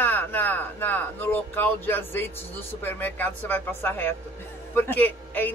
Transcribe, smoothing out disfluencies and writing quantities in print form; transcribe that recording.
No local de azeites do supermercado, você vai passar reto. Porque é.